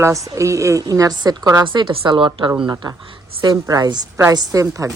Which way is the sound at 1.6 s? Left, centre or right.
Right.